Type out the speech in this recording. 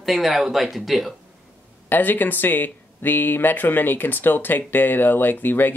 Thing that I would like to do. As you can see, the MetroMini can still take data like the